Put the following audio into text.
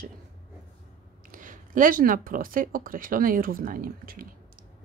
Leży na prostej określonej równaniem, czyli